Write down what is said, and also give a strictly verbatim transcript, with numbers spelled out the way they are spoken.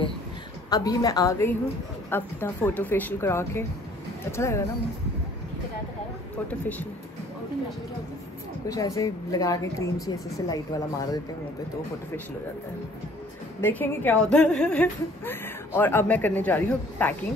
अभी मैं आ गई हूँ अपना फ़ोटो फेशियल करा के। अच्छा लग रहा है ना फोटो फेशियल? कुछ ऐसे लगा के क्रीम सी ऐसे ऐसे लाइट वाला मार देते हैं मुँह पे तो फोटो फेशियल हो जाता है। देखेंगे क्या होता है। और अब मैं करने जा रही हूँ पैकिंग।